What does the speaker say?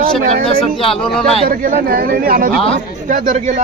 करण्यासाठी आलेलो नाही. त्या दर्गेला न्यायालयाने अनधिकृत त्या दर्गेला.